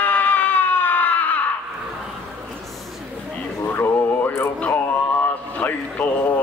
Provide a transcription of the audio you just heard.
三室横川斎藤。